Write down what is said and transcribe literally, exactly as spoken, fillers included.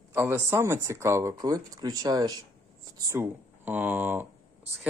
Але саме цікаве, коли підключаєш в цю о, схему.